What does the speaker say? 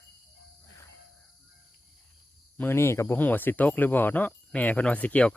มื้อนี้ก็บ่ฮู้ว่าสิตกหรือบ่เนาะแม่เพิ่นว่าสิเกี่ยว